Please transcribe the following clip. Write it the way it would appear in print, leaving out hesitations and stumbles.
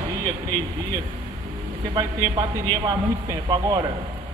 Dias, 3 dias, você vai ter bateria há muito tempo. Agora,